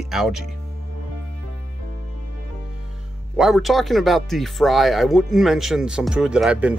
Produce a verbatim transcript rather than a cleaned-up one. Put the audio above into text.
Algae. While we're talking about the fry, I wouldn't mention some food that I've been